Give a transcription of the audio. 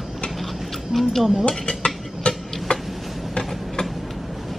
너무 매워?